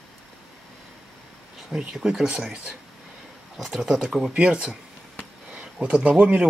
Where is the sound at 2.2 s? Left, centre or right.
Right.